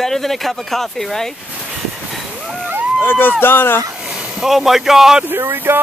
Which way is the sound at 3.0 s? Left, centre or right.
Left.